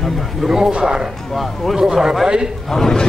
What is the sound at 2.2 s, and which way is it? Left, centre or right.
Speech, right.